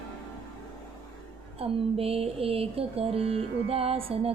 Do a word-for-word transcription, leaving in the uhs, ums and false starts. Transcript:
अंबे एक करी उदास न.